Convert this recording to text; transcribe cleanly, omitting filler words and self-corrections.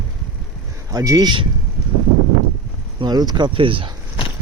A dziś malutka Pyza.